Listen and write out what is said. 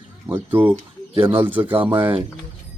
मग तो कॅनलचं काम आहे.